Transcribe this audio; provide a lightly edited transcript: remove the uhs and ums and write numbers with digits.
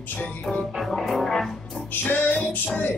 Shame, shame, shame.